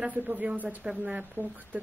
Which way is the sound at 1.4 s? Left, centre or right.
Right.